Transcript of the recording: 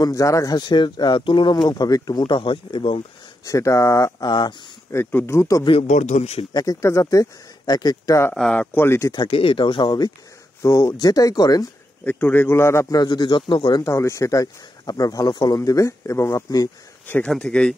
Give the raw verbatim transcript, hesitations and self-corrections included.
যারা ঘাসের তুলনামূলকভাবে একটু মোটা হয় এবং সেটা একটু দ্রুত বর্ধনশীল। এক একটা জাতে এক একটা কোয়ালিটি থাকে, এটাও স্বাভাবিক। তো যেটাই করেন একটু রেগুলার আপনারা যদি যত্ন করেন তাহলে সেটাই আপনার ভালো ফলন দেবে এবং আপনি সেখান থেকেই।